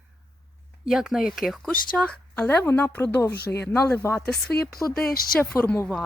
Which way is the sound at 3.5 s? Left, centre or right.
Left.